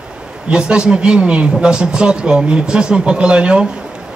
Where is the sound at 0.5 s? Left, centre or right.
Centre.